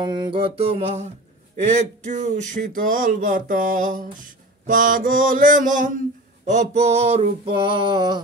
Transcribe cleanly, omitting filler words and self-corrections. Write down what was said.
তোমার একটু শীতল বাতাস, পাগলে মন অপরূপা।